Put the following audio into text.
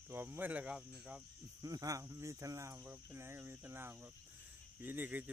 ท่วมหมดแล้วครับนี่ครับ น้ำมีแต่น้ำครับ ไปไหนก็มีแต่น้ำครับ ปีนี้คือจะ